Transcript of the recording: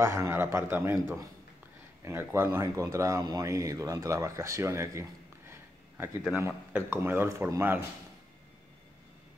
Bajan al apartamento en el cual nos encontrábamos ahí durante las vacaciones aquí. Aquí tenemos el comedor formal.